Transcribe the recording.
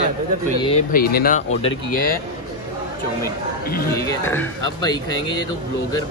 तो ये भाई ने ना ऑर्डर किया है चाउमीन, ठीक है। अब भाई खाएंगे ये तो ब्लॉगर।